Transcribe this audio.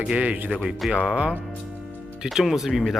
유지되고 있고요. 뒤쪽 모습입니다.